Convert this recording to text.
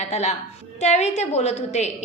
आला. त्यावेळी ते बोलत होते.